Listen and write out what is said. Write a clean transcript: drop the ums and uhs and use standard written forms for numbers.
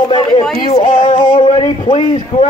If you are already, please grab.